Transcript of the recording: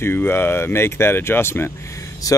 make that adjustment.